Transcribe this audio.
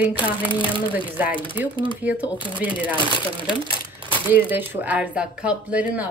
Kahvenin yanına da güzel gidiyor. Bunun fiyatı 31 liraydı sanırım. Bir de şu erzak kaplarına.